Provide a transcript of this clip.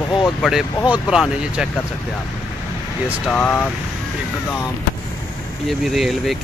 बहुत बड़े, बहुत पुराने, ये चेक कर सकते हैं आप। ये स्टार, ये गोदाम, ये भी रेलवे।